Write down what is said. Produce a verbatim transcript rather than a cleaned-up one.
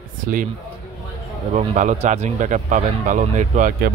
Slim এবং ভালো charging backup পাবেন, ভালো নেটওয়ার্ক।